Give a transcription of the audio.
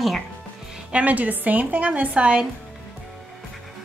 Here. And I'm gonna do the same thing on this side.